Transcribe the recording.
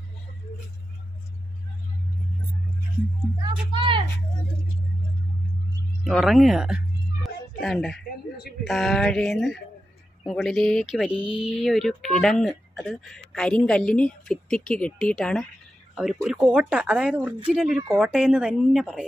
ഉറങ്ങുക. വേണ്ട, താഴേന്ന് മുകളിലേക്ക് വലിയൊരു കിടങ്ങ്, അത് കരിങ്കല്ലിന് ഭിത്തിക്ക് കെട്ടിയിട്ടാണ് അവർ ഒരു കോട്ട, അതായത് ഒറിജിനൽ ഒരു കോട്ടയെന്ന് തന്നെ പറയാം.